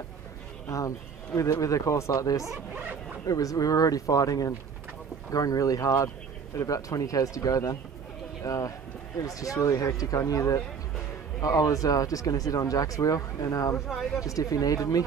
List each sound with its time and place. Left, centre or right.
0.7 s speech: left
13.8 s speech: centre
14.2 s speech: left